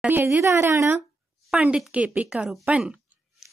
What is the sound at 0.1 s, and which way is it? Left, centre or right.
Speech, right.